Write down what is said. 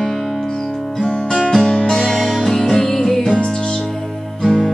That we used to share.